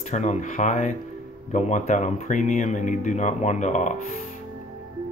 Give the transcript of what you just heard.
Turn on high. Don't want that on premium, and you do not want it off.